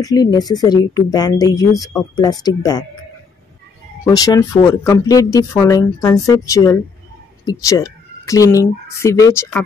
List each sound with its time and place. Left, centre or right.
0.0 s speech: centre
4.0 s speech: centre